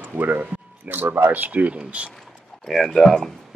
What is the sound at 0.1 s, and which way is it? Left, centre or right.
Speech, right.